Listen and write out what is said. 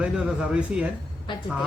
വന്ന് സർവീസ് ചെയ്യാൻ പറ്റത്തില്ല.